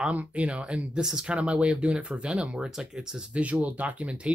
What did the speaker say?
You know, and this is kind of my way of doing it for Venom, where it's like, it's this visual documentation.